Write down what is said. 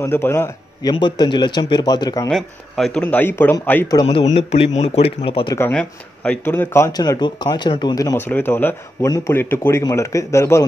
வந்து பார்த்தீங்கன்னா 85 லட்சம் பேர் பார்த்துருக்காங்க. அதை தொடர்ந்து ஐ படம் வந்து 1.3 கோடிக்கு மேலே பார்த்துருக்காங்க. அதை தொடர்ந்து காஞ்சனா 2 வந்து நம்ம சொல்லவே தேவையில்ல, 1.8 கோடிக்கு மேலே இருக்குது. தர்பார்.